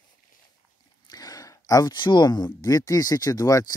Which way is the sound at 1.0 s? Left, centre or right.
Left.